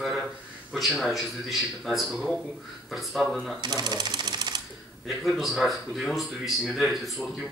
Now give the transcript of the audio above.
Сфера, починаючи з 2015 року, представлена на графіку. Як видно з графіку, 98,9%